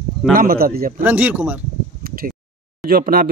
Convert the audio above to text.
नाम बता दीजिए अपना। रणधीर कुमार। ठीक। जो अपना।